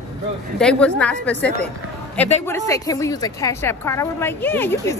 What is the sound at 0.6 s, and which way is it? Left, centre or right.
A woman's voice, centre.